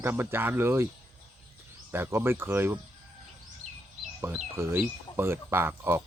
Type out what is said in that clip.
ธรรมจารย์เลย แต่ก็ไม่เคย เปิดเผยเปิดปากออก